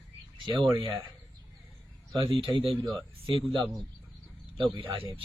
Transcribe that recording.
ရဲဘော်တွေရဲ့ဖမ်းဆီးထိန်းသိမ်းပြီးတော့ဆေးကုသမှုလုပ်ပေးထားခြင်း။